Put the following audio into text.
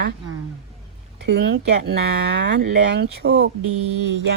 ถึงจะหนาแรงโชคดียัง